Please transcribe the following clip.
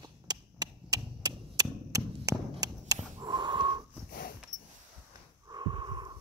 (no speech)